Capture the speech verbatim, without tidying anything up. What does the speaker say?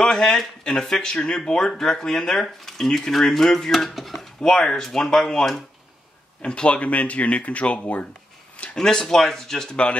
Go ahead and affix your new board directly in there, and you can remove your wires one by one and plug them into your new control board. And this applies to just about